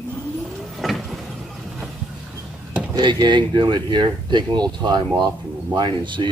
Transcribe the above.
Hey gang, Dimit here, taking a little time off from the mining season.